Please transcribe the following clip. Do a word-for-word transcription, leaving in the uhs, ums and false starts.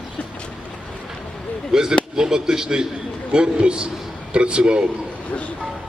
Весь дипломатичний корпус працював.